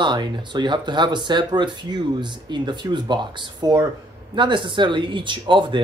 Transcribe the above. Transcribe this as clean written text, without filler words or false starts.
So you have to have a separate fuse in the fuse box for not necessarily each of them.